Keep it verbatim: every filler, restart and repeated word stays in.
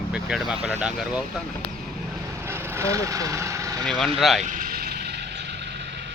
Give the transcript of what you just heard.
ખેડમાં પેલા ડાંગર વાવતા ને, એની વનરાય.